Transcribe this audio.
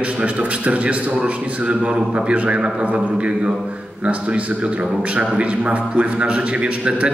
Wieczność to w 40. rocznicę wyboru papieża Jana Pawła II na stolicę Piotrową, trzeba powiedzieć, ma wpływ na życie wieczne.